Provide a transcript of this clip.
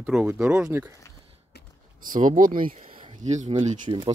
Метровый дорожник. Свободный, есть в наличии.